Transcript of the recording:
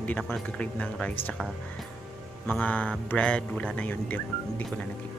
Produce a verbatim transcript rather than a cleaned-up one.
Hindi na ako nagka-crave ng rice tsaka mga bread, wala na yun. Hindi, ako, hindi ko na nagki-